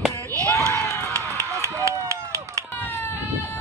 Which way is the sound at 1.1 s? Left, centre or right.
Right.